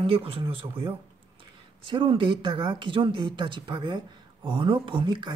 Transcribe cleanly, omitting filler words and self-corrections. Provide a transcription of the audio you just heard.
게 구성 요소고요. 새로운 데이터가 기존 데이터 집합의 어느 범위까지.